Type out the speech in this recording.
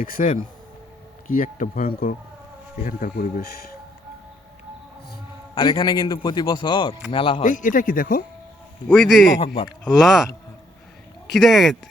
দেখছেন কি একটা ভয়ঙ্কর এখানকার পরিবেশ। আর এখানে কিন্তু প্রতি বছর মেলা হয়। এই এটা কি দেখো, ওই দে। আল্লাহু আকবার। আল্লাহ, কি দেখা গেছে?